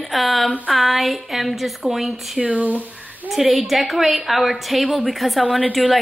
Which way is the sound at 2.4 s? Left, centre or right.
Right.